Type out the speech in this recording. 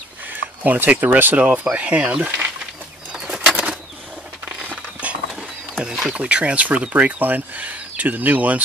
I want to take the rest of it off by hand and then quickly transfer the brake line to the new one.